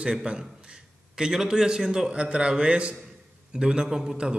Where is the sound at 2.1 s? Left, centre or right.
Right.